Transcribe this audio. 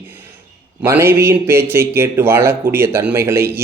மனைவியின் பேச்சை கேட்டு வாழக்கூடிய தன்மைகளை.